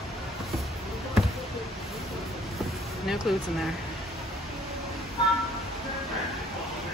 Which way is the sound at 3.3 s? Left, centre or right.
Centre.